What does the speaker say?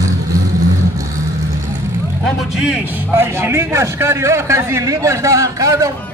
Como diz as línguas cariocas e línguas da arrancada, um